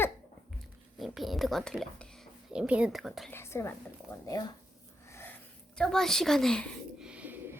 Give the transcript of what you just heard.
Infinite Gauntlet을 만들어 건데요. 저번 시간에.